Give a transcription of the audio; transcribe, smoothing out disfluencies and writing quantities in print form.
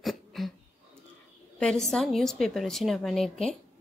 பெருசாக news paper வச்சு நான் பண்ணியிருக்கேன்.